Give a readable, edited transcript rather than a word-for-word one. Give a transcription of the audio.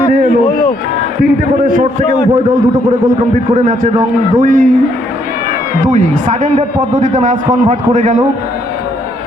ফিরে এলো। তিনটে করে শট থেকে উভয় দল দুটো করে গোল কমপ্লিট করে ম্যাচের রং 2-2। সাডেন ডেথ পদ্ধতিতে ম্যাচ কনভার্ট করে গেল।